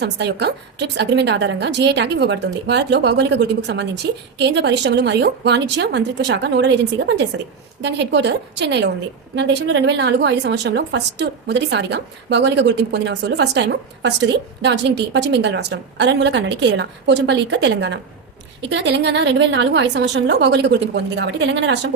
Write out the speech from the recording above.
సంస్థ యొక్క trips agreement ఆధారంగా జిఐ ట్యాగ్ ఇవ్వబడుతుంది. భారత్లో భౌగోళిక గుర్తింపుకు సంబంధించి కేంద్ర పరిశ్రమలు మరియు వాణిజ్య మంత్రిత్వ శాఖ నోడల్ ఏజెన్సీగా పనిచేస్తుంది. దాని హెడ్ క్వార్టర్ చెన్నైలో ఉంది. మన దేశంలో 2004-5 సంవత్సరంలో మొదటిసారిగా భౌగోళిక గుర్తింపు పొందిన వస్తువులు ఫస్ట్ది డార్జిలింగ్ టీ, పశ్చిమ బెంగాల్ రాష్ట్రం, అరన్ముల కన్నడి కేరళ, పోచంపల్లి ఇక్క తెలంగాణ. ఇక్కడ తెలంగాణ 2004-5 సంవత్సరంలో భౌగోళిక గుర్తింపు పొందింది కాబట్టి తెలంగాణ రాష్ట్రం.